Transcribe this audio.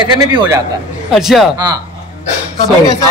ऐसे में भी हो जाता है। अच्छा। हाँ। सही।